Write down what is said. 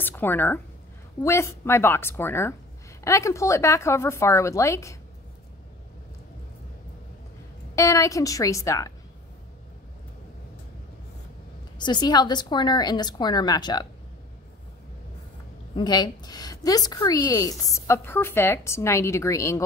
Corner with my box corner, and I can pull it back however far I would like, and I can trace that. So see how this corner and this corner match up. Okay, this creates a perfect 90-degree angle.